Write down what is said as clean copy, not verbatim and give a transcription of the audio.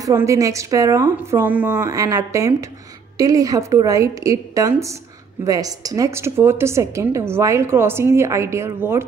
From the next para, from an attempt till you have to write it turns west. Next, fourth second, while crossing the ideal, what